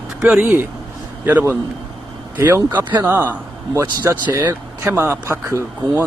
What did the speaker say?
특별히 여러분 대형 카페나 뭐 지자체 테마파크, 공원.